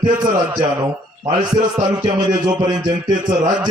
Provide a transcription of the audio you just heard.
जनतेचं राज्य आणू. माळशिरस तालुक्यामध्ये जोपर्यंत जनतेचं राज्य.